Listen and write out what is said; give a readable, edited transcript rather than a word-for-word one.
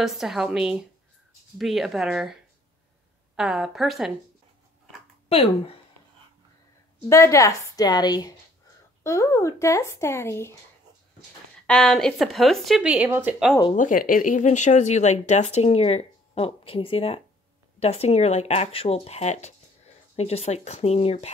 Supposed to help me be a better person. Boom. The DustDaddy. Ooh, Dust Daddy. It's supposed to be able to, oh, look at it. It even shows you like dusting your, oh, can you see that? Dusting your like actual pet. Like just like clean your pet.